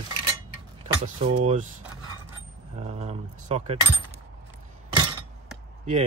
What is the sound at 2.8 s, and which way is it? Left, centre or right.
Speech, right.